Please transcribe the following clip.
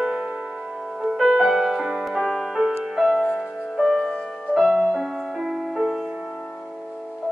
(no speech)